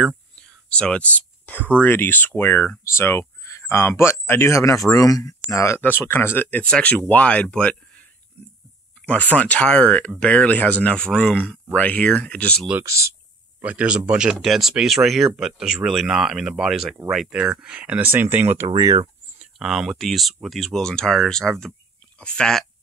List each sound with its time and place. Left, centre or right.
0.4 s whispering: centre
1.8 s speech: left
5.8 s speech: left
6.6 s speech: centre
12.8 s speech: right
13.6 s speech: centre
18.8 s speech: right
19.3 s speech: centre